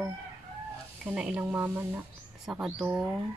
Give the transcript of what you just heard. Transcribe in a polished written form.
Kana ilang mama na sa katong.